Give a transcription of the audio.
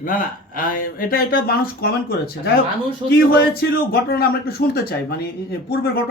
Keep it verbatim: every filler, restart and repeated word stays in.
না না, আহ, এটা এটা মানুষ কমেন্ট করেছে। যাই হোক, কি মানুষ হচ্ছে তো- হয়েছিল ঘটনা আমরা একটু শুনতে চাই, মানে এ- এ পূর্বের ঘটনা।